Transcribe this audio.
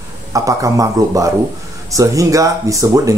Apakah makhluk baru? Sehingga disebut dengan